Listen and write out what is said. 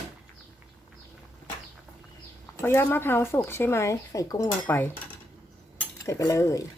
พอยอดมะพร้าวสุกใช่ไหมใส่กุ้งลงไป ใส่ไปเลย